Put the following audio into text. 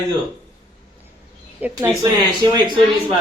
જો. એકલા. 180 માં 120.